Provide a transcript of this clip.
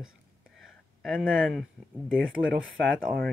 And then this little fat orange.